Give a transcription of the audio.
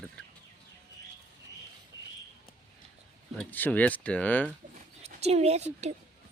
வச்சு waste. Waste.